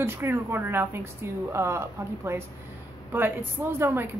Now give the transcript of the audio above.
Good screen recorder now thanks to Pucky Plays, but it slows down my